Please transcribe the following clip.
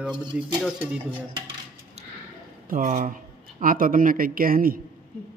બધું પીરસી દીધું છે. તો આ તો તમને કંઈ કહે નહીં.